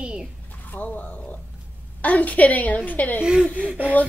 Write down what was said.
Hollow. I'm kidding, I'm kidding. Look.